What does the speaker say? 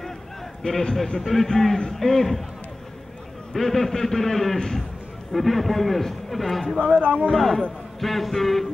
The responsibilities of Delta State journalists will be upon your shoulder. Thursday.